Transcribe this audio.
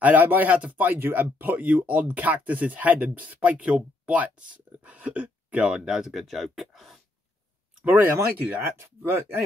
And I might have to find you and put you on Cactus's head and spike your butts. Go on, that was a good joke. But really, I might do that. But anyway.